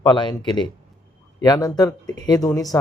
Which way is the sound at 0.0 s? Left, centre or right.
Centre.